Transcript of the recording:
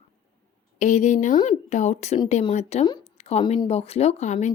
ఏదైనా డౌట్స్ ఉంటే మాత్రం కామెంట్ బాక్స్లో కామెంట్.